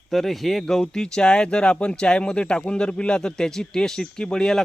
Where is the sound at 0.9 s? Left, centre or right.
Centre.